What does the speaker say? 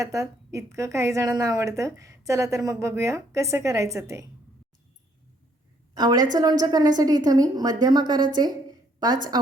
खातात, इतकं काही जणांना आवडतं. चला तर मग बघूया कसं करायचं ते. आवळ्याचं लोणचं करण्यासाठी इथं मी मध्यम आकाराचे 5